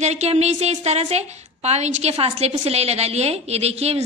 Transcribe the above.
करके हमने इसे इस तरह से 1.25 इंच के फासले पे सिलाई लगा ली है। ये देखिए।